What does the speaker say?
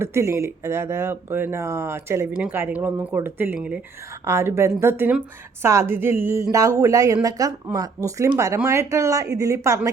കൊടുത്തില്ലെങ്കിൽ, അതായത് പിന്നെ ചിലവിനും കാര്യങ്ങളൊന്നും കൊടുത്തില്ലെങ്കിൽ ആ ഒരു ബന്ധത്തിനും സാധ്യത ഉണ്ടാകില്ല എന്നൊക്കെ മുസ്ലിം പരമായിട്ടുള്ള ഇതിൽ പറഞ്ഞ.